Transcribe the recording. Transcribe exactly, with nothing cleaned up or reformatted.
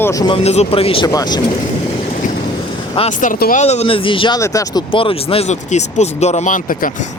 Що ми внизу правіше бачимо. А стартували вони, з'їжджали теж тут поруч, знизу такий спуск до Романтика.